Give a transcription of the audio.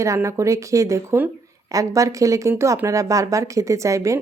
রান্না করে খেয়ে দেখুন, একবার খেলে কিন্তু আপনারা বারবার খেতে চাইবেন।